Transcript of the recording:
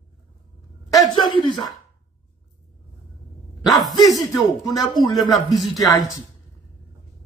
Et Dieu qui dit ça. La visite, tonnè boule la visite Haïti.